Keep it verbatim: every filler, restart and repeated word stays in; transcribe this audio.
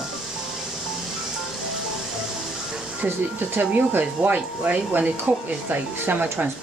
Because the tapioca is white, right? When it cook, it's like semi-transparent.